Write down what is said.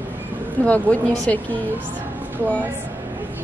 Новогодние всякие есть. Класс.